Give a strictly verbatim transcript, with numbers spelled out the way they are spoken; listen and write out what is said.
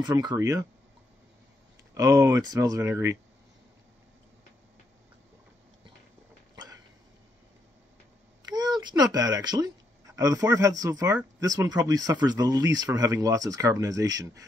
From Korea. Oh, it smells vinegary. Well, it's not bad, actually. Out of the four I've had so far, this one probably suffers the least from having lost its carbonization.